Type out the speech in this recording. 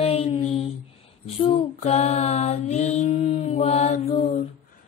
Zukadin wadhur.